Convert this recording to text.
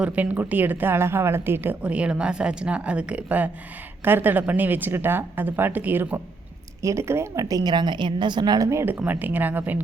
ஒரு பெண் குட்டி எடுத்து அழகாக வளர்த்திட்டு ஒரு 7 மாதம் ஆச்சுன்னா அதுக்கு இப்போ கருத்தடை பண்ணி வச்சுக்கிட்டா அது பாட்டுக்கு இருக்கும். எடுக்கவே மாட்டேங்கிறாங்க. என்ன சொன்னாலுமே எடுக்க மாட்டேங்கிறாங்க பெண்.